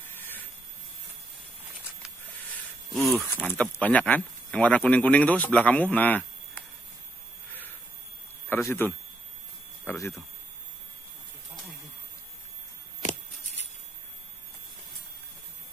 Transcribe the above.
Mantep, banyak kan? Yang warna kuning-kuning tuh sebelah kamu. Nah, taruh situ. Taruh situ.